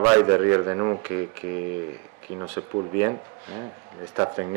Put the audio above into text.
Derrière de nous qui nous épaule bien, hein, le staff technique.